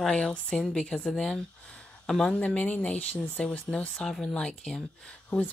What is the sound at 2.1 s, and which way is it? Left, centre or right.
Speech, centre.